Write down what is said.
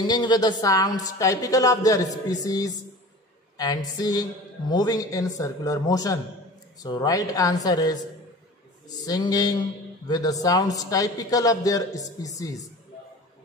Singing with the sounds typical of their species, and C. Moving in circular motion. So right answer is singing with the sounds typical of their species.